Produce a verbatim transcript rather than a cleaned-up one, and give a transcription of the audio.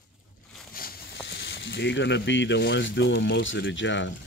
They're gonna be the ones doing most of the job.